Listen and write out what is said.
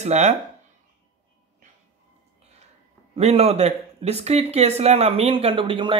We know that discrete கேஸில் நான் மீன் கண்டுபிடிக்கணும்னா.